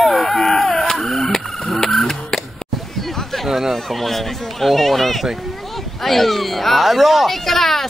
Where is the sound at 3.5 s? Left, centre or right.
Centre.